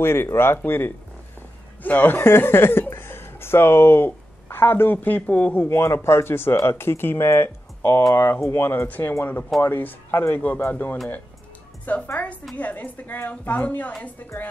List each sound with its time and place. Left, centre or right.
0.0 s a woman's voice: left